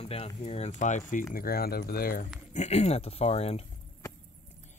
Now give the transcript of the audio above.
Down here and 5 feet in the ground over there at the far end.